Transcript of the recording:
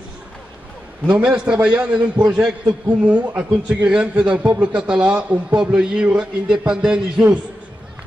Només treballant en un projecte comú aconseguirem fer del poble català un poble lliure, independent i just.